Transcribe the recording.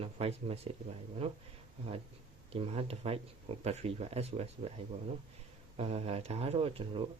Voice message တွေပါပေါ့နော်။အာဒီမှာ device ဟို battery ပါ SOS ပဲပေါ့နော်။အာဒါကတော့ကျွန်တော်တို့